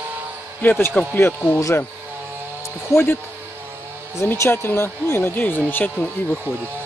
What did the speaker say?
Клеточка в клетку уже входит замечательно, ну и, надеюсь, замечательно и выходит.